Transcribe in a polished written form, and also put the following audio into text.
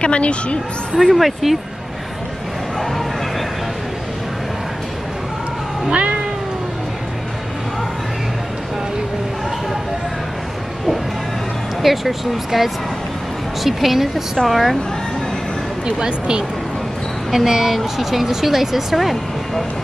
At my new shoes. Look at my teeth. Wow. Here's her shoes, guys. She painted the star. It was pink. And then she changed the shoelaces to red.